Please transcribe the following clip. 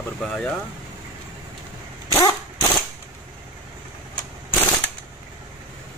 Berbahaya.